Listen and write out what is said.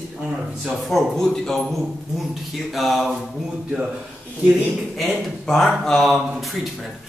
So for wound healing and burn treatment.